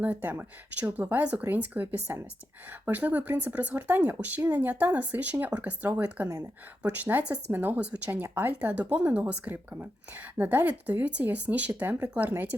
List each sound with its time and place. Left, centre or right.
0.0 s speech: right
6.2 s speech: right
6.8 s speech: centre